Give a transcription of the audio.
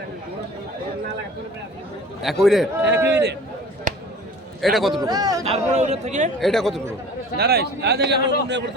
একই রেট? একই রেট। এটা কতটুকু? তারপরে ওটা থেকে। এটা কতটুকু? দাঁড়াইস।